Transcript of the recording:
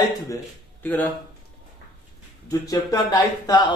9th में, ठीक है ना, जो चैप्टर 9 था।